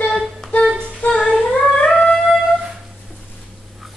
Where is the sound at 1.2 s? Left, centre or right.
Centre.